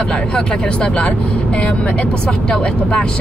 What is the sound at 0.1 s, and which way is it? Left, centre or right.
Speech, left.